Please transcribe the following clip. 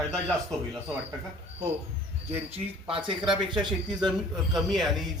फायदा जास्त होईल असं वाटतं का? हो, ज्यांची 5 एकरापेक्षा शेती जमीन कमी आहे आणि.